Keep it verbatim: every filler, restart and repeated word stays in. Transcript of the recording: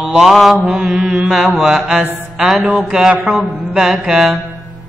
اللهم وأسألك حبك.